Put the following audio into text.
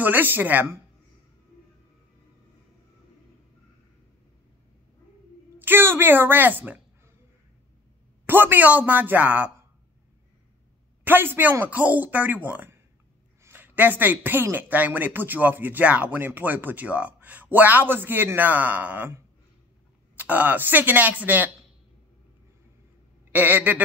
Till this shit happened. Accused me of harassment. Put me off my job. Placed me on a code 31. That's their payment thing when they put you off your job, when the employer put you off. Well, I was getting sick in accident. The